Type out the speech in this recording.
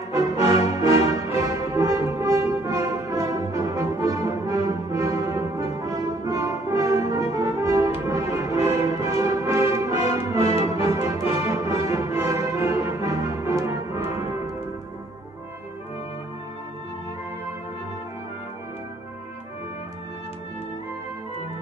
(no speech)